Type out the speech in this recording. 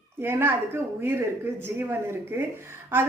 ஏன்னா அதுக்கு உயிர் இருக்குது, ஜீவன் இருக்குது. அது.